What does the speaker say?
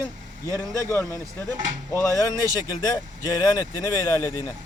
Yerinde görmeni istedim. Olayların ne şekilde cereyan ettiğini ve ilerlediğini.